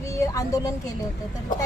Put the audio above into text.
आंदोलन केले होतं, तर.